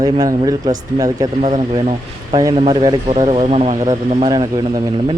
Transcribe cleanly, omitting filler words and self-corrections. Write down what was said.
அதே மாதிரி நாங்கள் மிடில் கிளாஸ் தம்பி, அதுக்கேற்ற மாதிரி தான் எனக்கு வேணும். பையன் இந்த மாதிரி வேலைக்கு போகிறாரு, வருமானம் வாங்குறாரு, இந்த மாதிரி எனக்கு வேணும் தம்பினாலுமே.